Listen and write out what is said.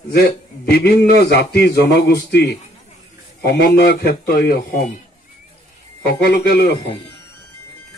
যে বিভিন্ন জাতি জনগোষ্ঠী সমন্বয়ৰ ক্ষেত্ৰ এই অসম, সকলোকে লৈ অসম।